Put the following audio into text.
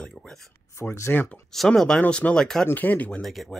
with. For example, some albinos smell like cotton candy when they get wet.